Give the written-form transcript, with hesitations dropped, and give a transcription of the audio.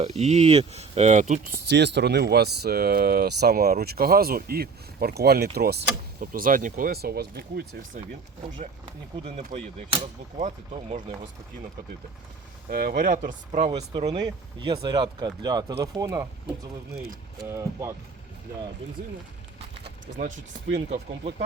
І тут з цієї сторони у вас сама ручка газу і паркувальний трос. Тобто задні колеса у вас блокуються і все, він вже нікуди не поїде. Якщо розблокувати, то можна його спокійно катити. Варіатор з правої сторони, є зарядка для телефона, тут заливний бак для бензину. Значить, спинка в комплектації.